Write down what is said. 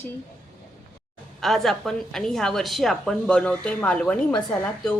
आज आपण आणि ह्या वर्षी आपण बनवतोय मालवणी मसाला. तो.